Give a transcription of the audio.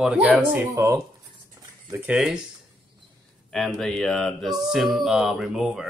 For the Galaxy Fold, the case and the SIM remover.